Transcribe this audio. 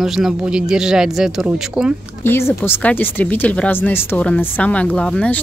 Нужно будет держать за эту ручку и запускать истребитель в разные стороны. Самое главное,